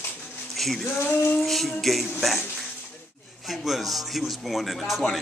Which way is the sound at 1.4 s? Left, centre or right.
Centre.